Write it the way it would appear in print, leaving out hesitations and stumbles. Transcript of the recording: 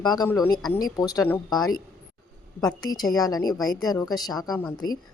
విభాగంలోని అన్ని పోస్టులను భర్తీ చేయాలని వైద్యారోగ్య శాఖ మంత్రి.